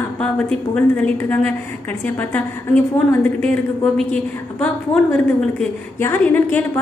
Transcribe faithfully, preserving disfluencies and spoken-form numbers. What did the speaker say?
அப்பாவை பற்றி புகழ்ந்து தள்ளிட்டு இருக்காங்க. கடைசியாக பார்த்தா அங்கே ஃபோன் வந்துக்கிட்டே இருக்குது கோபிக்கு. அப்பா ஃபோன் வருது உங்களுக்கு, யார் என்னன்னு கேளுப்பா.